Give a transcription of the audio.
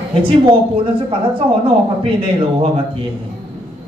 Hiche mopohna chu kalhacha ho nangho kapeh neilou ham ati ahi.